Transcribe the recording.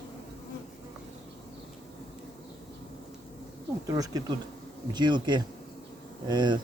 Ну, трошки тут бджілки.